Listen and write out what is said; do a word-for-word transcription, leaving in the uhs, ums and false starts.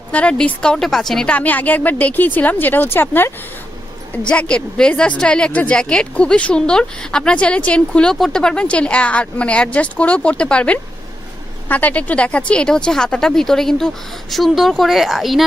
আপনারা ডিসকাউন্টে পাচ্ছেন। এটা আমি আগে একবার দেখিয়েছিলাম, যেটা হচ্ছে আপনার জ্যাকেট, ব্লেজার স্টাইলে একটা জ্যাকেট, খুবই সুন্দর। আপনারা চাইলে চেন খুলেও পড়তে পারবেন, চেন মানে অ্যাডজাস্ট করেও পড়তে পারবেন। হাতাটা একটু দেখাচ্ছি, এটা হচ্ছে হাতাটা, ভিতরে কিন্তু সুন্দর করে ইনার।